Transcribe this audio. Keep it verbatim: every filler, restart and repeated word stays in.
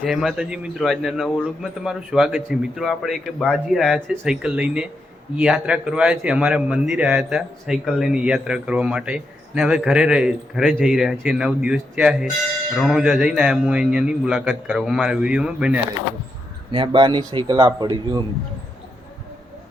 જય માતાજી મિત્રો, આજના નવો વ્લોગમાં તમારું સ્વાગત છે. મિત્રો, આપણે એક બાજી આવ્યા છે સાયકલ લઈને યાત્રા કરવા આવ્યા છે. અમારા મંદિરે આવ્યા હતા સાયકલ લઈને યાત્રા કરવા માટે ને હવે ઘરે રહે- ઘરે જઈ રહ્યા છે. નવ દિવસ થયા છે, રણુજા જઈને આવ્યા. હું અહીંયાની મુલાકાત કરાવું, અમારા વિડીયોમાં બન્યા રહેજો. ને આ બાની સાયકલ આ પડી, જુઓ મિત્રો.